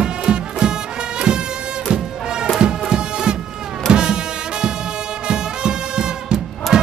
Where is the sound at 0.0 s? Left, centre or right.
Centre.